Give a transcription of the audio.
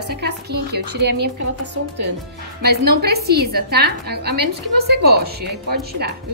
Essa casquinha aqui, eu tirei a minha porque ela tá soltando. Mas não precisa, tá? A menos que você goste, aí pode tirar.